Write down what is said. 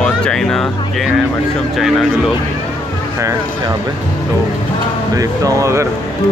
और चाइना के हैं, मैक्सिमम चाइना के लोग हैं यहाँ पे। तो मैं देखता हूँ अगर।